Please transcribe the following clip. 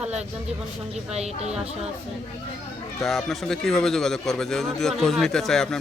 ভালো একজন জীবন সঙ্গী পাই, এটাই আশা আছে। তা আপনার সঙ্গে কিভাবে যোগাযোগ করবে, যে যদি খোঁজ নিতে চায় আপনার?